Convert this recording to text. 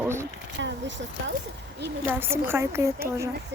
Я вийшла з паузи і ми Да, всім хайка, я тоже.